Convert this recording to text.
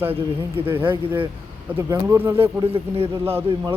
ಇದ್ದೀವಿ, ಹೀಗಿದೆ ಹೇಗಿದೆ ಅದು. ಬೆಂಗಳೂರಿನಲ್ಲೇ ಕುಡಿಲಿಕ್ಕೆ ನೀರಿಲ್ಲ, ಅದು ಈ.